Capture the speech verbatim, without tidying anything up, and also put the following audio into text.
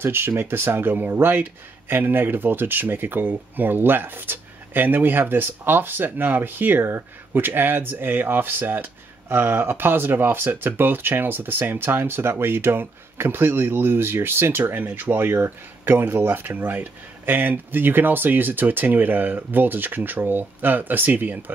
To make the sound go more right, and a negative voltage to make it go more left. And then we have this offset knob here, which adds a offset, uh, a positive offset to both channels at the same time, so that way you don't completely lose your center image while you're going to the left and right. And you can also use it to attenuate a voltage control, uh, a C V input.